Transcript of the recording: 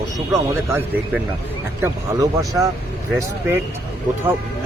দর্শকরা আমাদের কাজ দেখবেন না। একটা ভালোবাসা, রেসপেক্ট কোথাও।